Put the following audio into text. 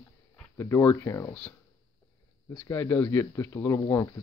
The door channels. This guy does get just a little warm because